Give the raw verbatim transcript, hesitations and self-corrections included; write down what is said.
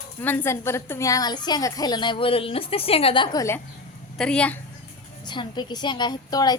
माणसां परत तुम्ही आम्हाला शेंगा खायला नाही बोलवलं, नुसतं शेंगा दाखवल्या. तर या छानपैकी शेंगा आहेत तोडायच्या.